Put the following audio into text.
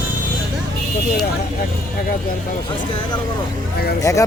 11।